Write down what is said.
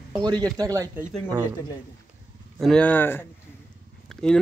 ಊರಿಗೆ ಎಷ್ಟಾಗಲ ಐತೆ, ಈ ತೆಂಗು ಎಷ್ಟಾಗಲ ಐತೆ. ಅಂದ್ರೆ.